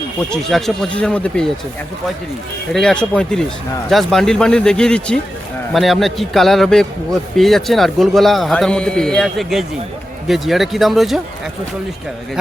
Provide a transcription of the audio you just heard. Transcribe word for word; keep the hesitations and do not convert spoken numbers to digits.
পঁচিশ, একশো পঁচিশের মধ্যে পেয়ে যাচ্ছেন। একশো পঁয়ত্রিশ। এটাকে একশো পঁয়ত্রিশ। হ্যাঁ। Just bundle bundle দেখিয়ে দিচ্ছি, হ্যাঁ। মানে আপনার কি কালার হবে পেয়ে যাচ্ছেন, আর গোল গলা হাতার মধ্যে পেয়ে যাচ্ছেন। এ আছে গেজি। গেজি, এটা কি দাম রয়েছে? একশো চল্লিশ টাকা।